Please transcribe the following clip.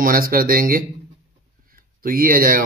Minus कर देंगे तो ये आ जाएगा।